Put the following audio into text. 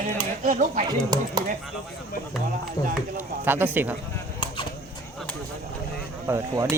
เออลงไป 3-10 3-10ครับ เปิดหัวดี